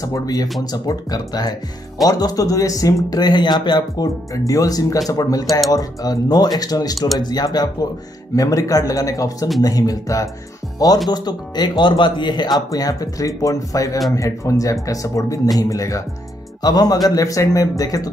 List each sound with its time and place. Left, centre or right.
0.0 s speech: left
3.1 s speech: left
8.4 s speech: left
11.1 s speech: left
16.6 s speech: left
17.1 s speech: left